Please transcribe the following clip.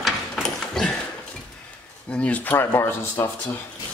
And then use pry bars and stuff to